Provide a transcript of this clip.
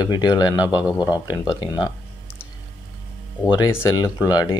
வீடியோவில் என்ன பார்க்க போகிறோம் அப்படின்னு பார்த்தீங்கன்னா, ஒரே செல்லுக்குள்ளாடி